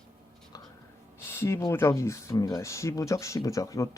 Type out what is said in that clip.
시부적이 있습니다. 시부적, 시부적. 이것도.